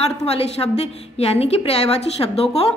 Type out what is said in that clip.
अर्थ वाले शब्द यानी कि पर्यायवाची शब्दों को।